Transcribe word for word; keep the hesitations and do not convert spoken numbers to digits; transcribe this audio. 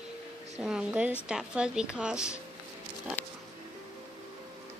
So I'm going to start first because uh,